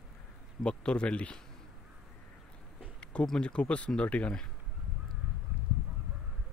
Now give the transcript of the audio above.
बख्तौर valley खूप म्हणजे खूपच सुंदर ठिकाण आहे.